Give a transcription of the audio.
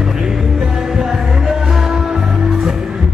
ไม่ต้องการใครแล้ว